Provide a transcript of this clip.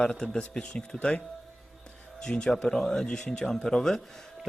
Bezpiecznik tutaj, 10 amperowy.